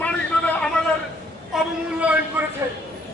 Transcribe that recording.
মানসিকভাবে আমাদের অবমূল্যায়ন করেছে।